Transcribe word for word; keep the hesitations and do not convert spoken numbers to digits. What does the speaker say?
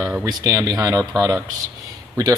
Uh, we stand behind our products. We definitely